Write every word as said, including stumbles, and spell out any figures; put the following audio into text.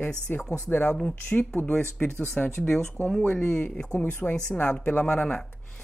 É ser considerado um tipo do Espírito Santo de Deus, como, ele, como isso é ensinado pela Maranata.